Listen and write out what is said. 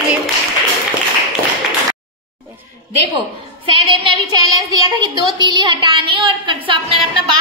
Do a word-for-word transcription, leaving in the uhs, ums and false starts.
देखो सहदेव ने अभी चैलेंज दिया था कि दो तीली हटानी और अपना अपना।